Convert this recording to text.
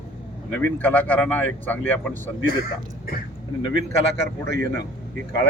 नवीन कलाकारांना एक चांगली आपण संधी देता आणि नवीन कलाकार पुढे येणं ही काळा.